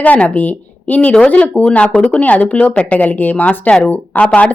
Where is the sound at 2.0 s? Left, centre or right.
Left.